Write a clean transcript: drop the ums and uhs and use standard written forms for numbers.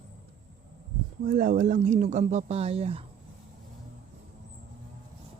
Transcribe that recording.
Wala, walang hinog ang papaya.